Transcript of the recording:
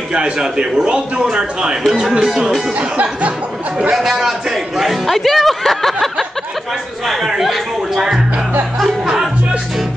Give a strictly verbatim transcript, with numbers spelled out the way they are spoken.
Guys out there, we're all doing our time. That's what this song's about. You got that on tape, right? I do. It doesn't matter. You guys know what we're talking about. Just.